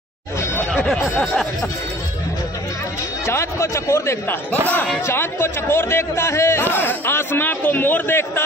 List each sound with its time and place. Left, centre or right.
3.3 s a man's voice: left
5.0 s a man's voice: left